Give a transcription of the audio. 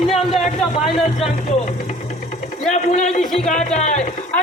पुन्हा एकदा फायनल सांगतो, या पुण्याची घाट आहे.